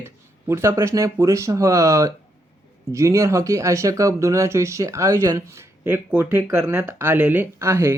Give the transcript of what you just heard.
पुढचा प्रश्न आहे, पुरुष junior hockey Asia cup 2024चे आयोजन हे कोठे करण्यात आलेले आहे?